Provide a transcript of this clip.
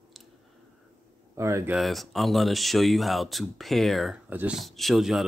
All right, guys, I'm going to show you how to pair. I just showed you how to